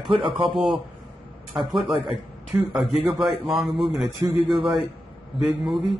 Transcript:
I put like a gigabyte long movie and a 2 gigabyte big movie.